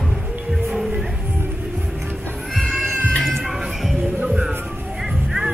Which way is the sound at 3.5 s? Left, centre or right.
Centre.